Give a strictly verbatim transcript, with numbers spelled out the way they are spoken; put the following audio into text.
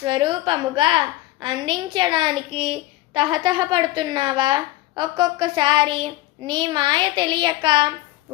స్వరూపముగా అందించడానికి తహతహపడుతున్నావా? ఒక్కొక్కసారి నీ మాయ తెలియక.